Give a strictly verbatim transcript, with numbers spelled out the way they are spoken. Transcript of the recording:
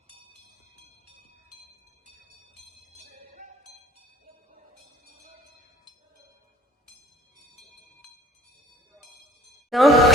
No?